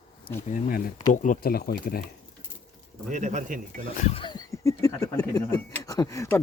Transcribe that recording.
ยังไปยังมาเลยตกรถซะละข่อยก็ได้ เฮ็ดได้คอนเทนต์อีกแล้ว ขาดแต่คอนเทนต์นะครับ คอน